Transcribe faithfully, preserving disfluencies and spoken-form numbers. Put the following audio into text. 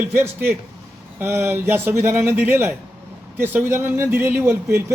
Welfare state या संविधानानं दिलेलं आहे. ते संविधानानं दिलेली वेल वेलफेअर.